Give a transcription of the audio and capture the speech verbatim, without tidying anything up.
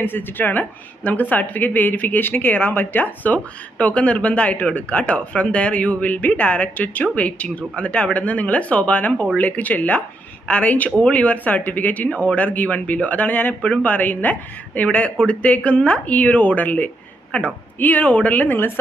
അനുസരിച്ചിട്ടാണ് നമുക്ക് സർട്ടിഫിക്കറ്റ് വെരിഫിക്കേഷന് കയറാൻ പറ്റുക. സോ ടോക്കൺ നിർബന്ധമായിട്ട് എടുക്കുക കേട്ടോ. From there you will be directed to waiting room. എന്നിട്ട് അവിടെ നിന്ന് നിങ്ങൾ സോപാനം ഹോളിലേക്ക് ചെല്ലുക. Arrange all your certificate in order given below. അതാണ് ഞാൻ എപ്പോഴും പറയുന്നത്. ഇവിടെ കൊടുത്തേക്കുന്ന ഈ ഒരു ഓർഡറിൽ കണ്ടോ, ഈ ഒരു ഓർഡറിൽ നിങ്ങൾ.